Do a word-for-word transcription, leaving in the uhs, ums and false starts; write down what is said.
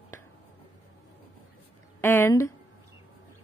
and.